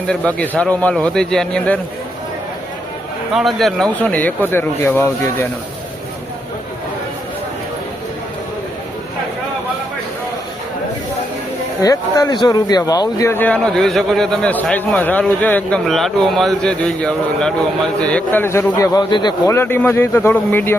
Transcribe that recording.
અંદર. બાકી સારો માલ હોતી છે એની અંદર. 3971 રૂપિયા ભાવ થયો છે એનો. 4100 રૂપિયા ભાવ થયો છે આનો. જોઈ શકો છો તમે, સાઈઝમાં સારું છે, એકદમ લાડવો માલ છે. જોઈ લો, આપણો લાડવો માલ છે. 4100 રૂપિયા ભાવ થયો છે. ક્વોલિટીમાં જોઈએ તો થોડુંક મીડિયમ.